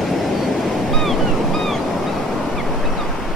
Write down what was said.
(no speech)